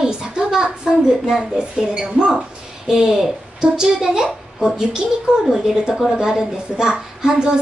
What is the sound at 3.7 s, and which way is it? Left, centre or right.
A woman's voice, centre.